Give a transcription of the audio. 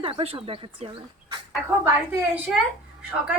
তারপর সব দেখাচ্ছি আবার। দেখো বাড়িতে এসে সকাল।